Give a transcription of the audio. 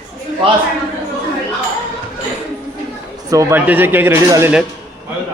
So बड्डेचे cake ready झालेले आहेत.